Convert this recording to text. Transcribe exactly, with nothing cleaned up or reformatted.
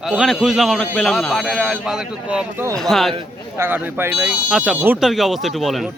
ওখানে খুঁজলাম, আপনাকে পেলাম না। পাটের আজ বাজার একটু কম তো, হ্যাঁ। টাকা পাই নাই। আচ্ছা, ভুট্টার কি অবস্থা একটু বলেন।